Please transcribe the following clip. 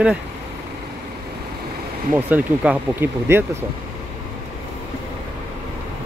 Né? Mostrando aqui o carro um pouquinho por dentro, pessoal.